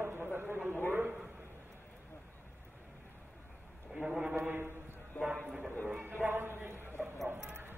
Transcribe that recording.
Sont assez nombreux. Je vais vous les donner dans le catalogue. 46 maintenant.